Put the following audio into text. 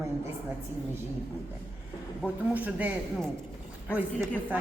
Десь на цій межі і буде. Бо тому що де, ну, хтось з депутатів.